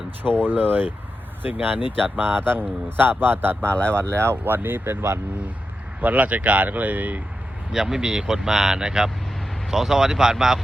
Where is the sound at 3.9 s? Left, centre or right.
Right.